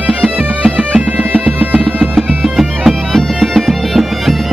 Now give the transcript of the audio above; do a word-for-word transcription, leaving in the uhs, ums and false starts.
(no speech)